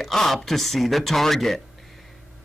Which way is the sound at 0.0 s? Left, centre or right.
Centre.